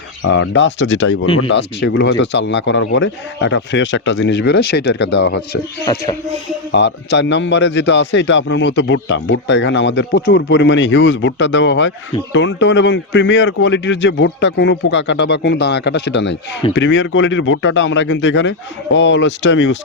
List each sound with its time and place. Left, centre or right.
0.2 s a man's voice: left
5.8 s music: centre
6.7 s a man's voice: left